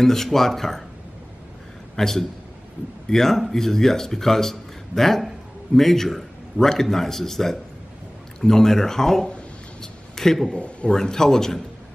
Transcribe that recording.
In the squad car. I said, yeah? He says, yes, because that major recognizes that no matter how capable or intelligent